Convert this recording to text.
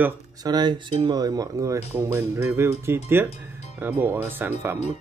Được, sau đây xin mời mọi người cùng mình review chi tiết bộ sản phẩm.